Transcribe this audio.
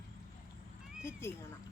ที่จริงอะนะ